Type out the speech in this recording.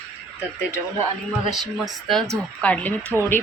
तर त्याच्यामुळं आणि मग अशी मस्त झोप काढली मी थोडी.